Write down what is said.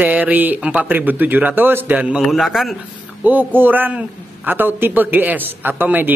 Seri 4700 dan menggunakan ukuran atau tipe GS atau